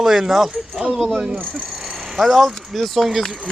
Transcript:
Al eline al. Al balayını. Hadi al bir de son kez.